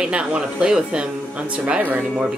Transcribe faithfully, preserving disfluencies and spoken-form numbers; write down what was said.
Not want to play with him on Survivor anymore.